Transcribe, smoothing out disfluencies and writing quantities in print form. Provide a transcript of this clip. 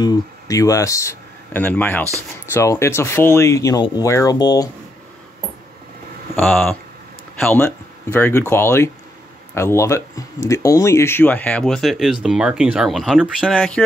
The US and then to my house. So it's a fully, you know, wearable helmet. Very good quality. I love it. The only issue I have with it is the markings aren't 100% accurate.